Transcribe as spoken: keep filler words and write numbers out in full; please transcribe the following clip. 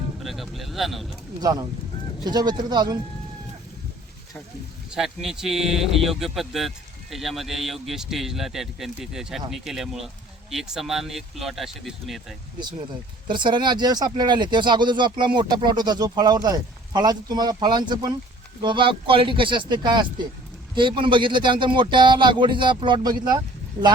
फरक आपल्याला जाणवला. जाणवलं. त्याच्या व्यतिरिक्त अजून? छाटणीची योग्य पद्धत, त्याच्यामध्ये योग्य स्टेजला त्या ठिकाणी ते छाटणी केल्यामुळं एक समान एक प्लॉट असे दिसून येत आहे. दिसून येत आहे. तर सरांनी आज ज्यावेळेस आपल्याकडे आले, त्यावेळेस अगोदर जो आपला मोठा प्लॉट होता, जो फळावर आहे, फळाचं तुम्हाला फळांचं पण बाबा क्वालिटी कशी असते, काय असते ते पण बघितलं. त्यानंतर मोठ्या लागवडीचा प्लॉट बघितला, लहान.